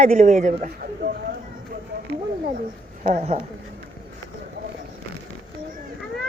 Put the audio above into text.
দিলে হয়ে যাবে। হ্যাঁ হ্যাঁ।